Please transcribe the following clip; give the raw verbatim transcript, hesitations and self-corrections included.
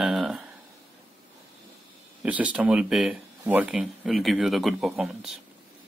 Uh, your system will be working, will give you the good performance.